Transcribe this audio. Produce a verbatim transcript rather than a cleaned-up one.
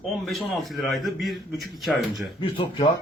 on beş on altı liraydı bir buçuk iki ay önce. Bir top kağıt.